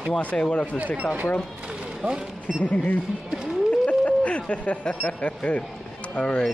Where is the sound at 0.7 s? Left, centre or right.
Right.